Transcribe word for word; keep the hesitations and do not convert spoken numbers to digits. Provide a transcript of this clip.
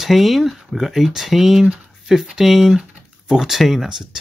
We've got eighteen, fifteen, fourteen, that's a